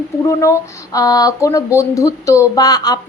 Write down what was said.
পুরনো কোনো বন্ধুত্ব বা।